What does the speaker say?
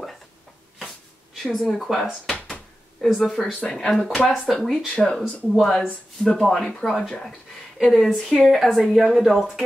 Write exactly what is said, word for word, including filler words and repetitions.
With. Choosing a quest is the first thing, and the quest that we chose was the Body Project. It is here as a young adult.